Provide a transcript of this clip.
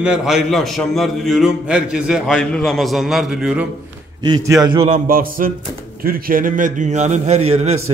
Hayırlı akşamlar diliyorum. Herkese hayırlı Ramazanlar diliyorum. İhtiyacı olan baksın. Türkiye'nin ve dünyanın her yerine.